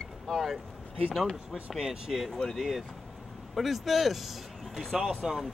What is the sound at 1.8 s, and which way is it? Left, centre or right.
Speech, centre.